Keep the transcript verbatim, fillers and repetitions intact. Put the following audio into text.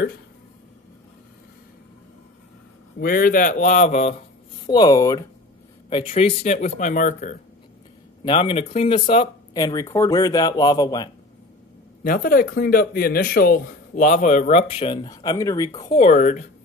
Where that lava flowed by tracing it with my marker. Now I'm gonna clean this up and record where that lava went. Now that I cleaned up the initial lava eruption, I'm gonna record